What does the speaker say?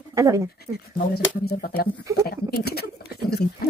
Ano sabi niya? Tumawa na siya. Sorry, patay ako. Patay ako. Pink.